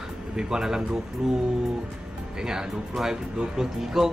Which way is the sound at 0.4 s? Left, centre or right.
Centre.